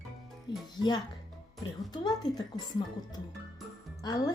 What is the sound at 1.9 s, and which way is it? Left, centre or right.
Speech, centre.